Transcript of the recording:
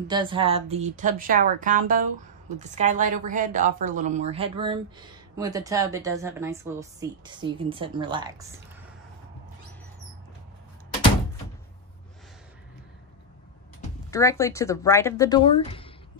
It does have the tub shower combo with the skylight overhead to offer a little more headroom. With the tub, it does have a nice little seat so you can sit and relax. Directly to the right of the door,